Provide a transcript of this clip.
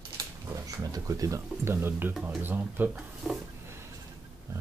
Voilà, je vais mettre à côté d'un Note 2 par exemple.